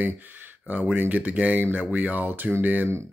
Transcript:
We didn't get the game that we all tuned in.